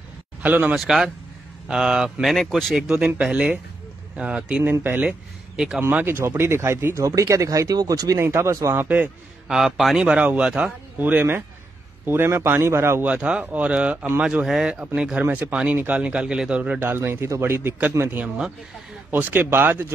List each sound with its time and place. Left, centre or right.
0.4 s speech: centre
0.7 s speech: centre
5.8 s speech: right
8.2 s speech: right
8.8 s a man's voice: centre
9.5 s speech: centre
11.0 s a man's voice: right
13.0 s speech: centre
15.2 s a man's voice: right
15.5 s speech: centre
16.8 s a man's voice: right